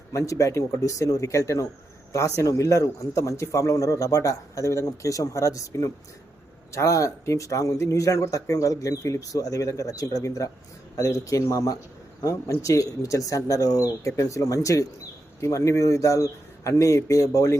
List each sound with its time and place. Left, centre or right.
0.1 s a man's voice: left